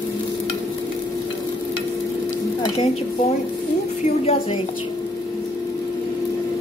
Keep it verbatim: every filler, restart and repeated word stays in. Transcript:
A gente põe um fio de azeite.